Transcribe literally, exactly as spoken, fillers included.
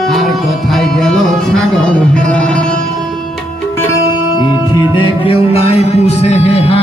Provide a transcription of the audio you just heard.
আর কোথায় গেল ছাগল ভেড়া? ইঠিনে কেউ নাই পুষে হে।